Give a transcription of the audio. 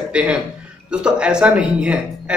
सकते हैं। दोस्तों ऐसा नहीं है।